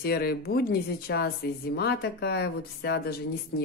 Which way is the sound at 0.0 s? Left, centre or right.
Left.